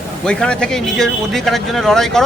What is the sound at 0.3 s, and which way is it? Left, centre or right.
Speech, centre.